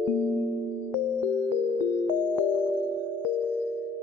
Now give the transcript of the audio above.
(no speech)